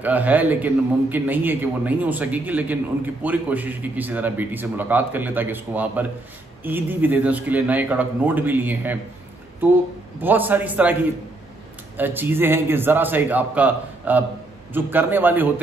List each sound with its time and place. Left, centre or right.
0.0 s a man's voice: centre
10.2 s a man's voice: centre
12.0 s a man's voice: centre